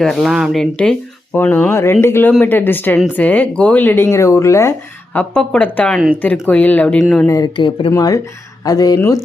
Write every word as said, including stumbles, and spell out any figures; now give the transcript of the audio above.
வரலாம் அப்படின்ட்டு போனோம். ரெண்டு கிலோமீட்டர் டிஸ்டன்ஸு. கோவிலடிங்கிற ஊரில் அப்பக்குடத்தான் திருக்கோயில் அப்படின்னு ஒன்று இருக்குது பெருமாள். அது நூற்றி.